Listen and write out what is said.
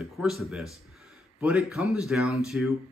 The course of this, but it comes down to